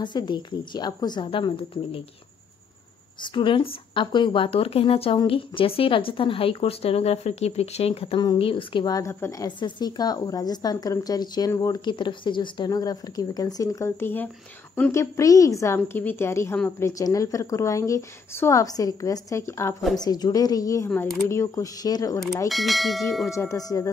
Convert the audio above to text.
से देख लीजिए, आपको ज़्यादा मदद मिलेगी। स्टूडेंट्स, आपको एक बात और कहना चाहूँगी, जैसे ही राजस्थान high court stenographer की परीक्षाएं खत्म होंगी उसके बाद अपन एसएससी का और राजस्थान कर्मचारी चयन बोर्ड की तरफ से जो स्टेनोग्राफर की वैकेंसी निकलती है उनके प्री एग्जाम की भी तैयारी हम अपने चैनल पर करवाएंगे। सो आपसे रिक्वेस्ट है कि आप हमसे जुड़े रहिए, हमारी वीडियो को शेयर और लाइक भी कीजिए और ज़्यादा से ज़्यादा।